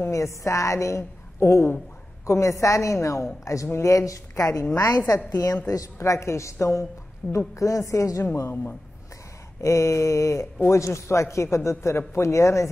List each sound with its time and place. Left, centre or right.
0.1 s a woman's voice: left
2.2 s a woman's voice: left
7.3 s a woman's voice: left
9.6 s a woman's voice: left